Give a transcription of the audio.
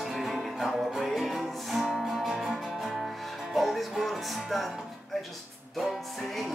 Live in our ways. All these words that I just don't say.